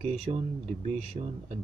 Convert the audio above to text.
Multiplication, division,